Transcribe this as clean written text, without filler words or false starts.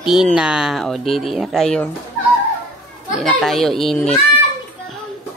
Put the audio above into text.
Tina, o di na kayo. Di na kayo init.